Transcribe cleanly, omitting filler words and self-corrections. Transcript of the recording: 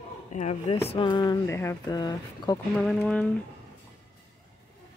They have this one. They have the Cocomelon one.